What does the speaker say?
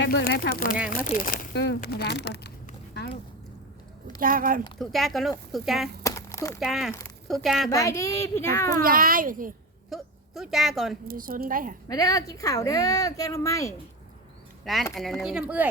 เบิ่งได้พักก่อน ย่างมาพี่ เออให้ร้านก่อน เอาลูก จ้าก่อน ถูจ้าก่อนลูกถูจ้าถูจ้าถูจ้าก่อน สบายดีพี่น้อง ขอบคุณยายอยู่สิ ถูจ้าก่อน ดูชนได้ค่ะ มาเด้อกินข้าวเด้อแกงหน่อไม้ ร้านอันนั้น กินน้ำเอื้อย